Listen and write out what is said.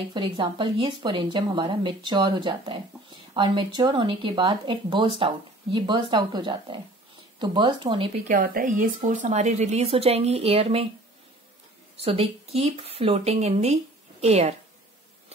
For example ये sporangium हमारा mature हो जाता है और मेच्योर होने के बाद it burst out, ये बर्स्ट आउट हो जाता है। तो बर्स्ट होने पे क्या होता है, ये स्पोर्स हमारे रिलीज हो जाएंगी एयर में। So they keep floating in the air.